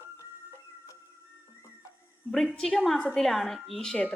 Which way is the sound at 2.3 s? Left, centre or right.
Centre.